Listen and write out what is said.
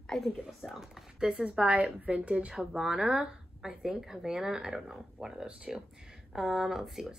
I think it will sell. This is by Vintage Havana. I think Havana, I don't know, one of those two. Let's see what's